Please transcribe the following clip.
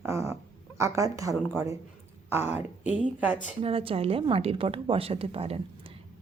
আকার ধারণ করে। আর এই গাছ আপনারা চাইলে মাটির পটেও বসাতে পারেন।